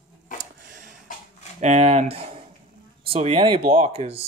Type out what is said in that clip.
And so the NA block is